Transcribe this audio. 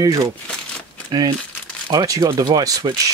Usual. And I've actually got a device which